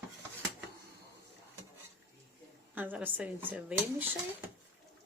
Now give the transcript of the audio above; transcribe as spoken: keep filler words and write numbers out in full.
А зараз він це вимішає.